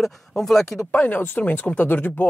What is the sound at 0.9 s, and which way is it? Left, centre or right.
Speech, left.